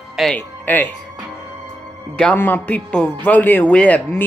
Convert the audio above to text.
Hey, hey. Got my people rolling with me.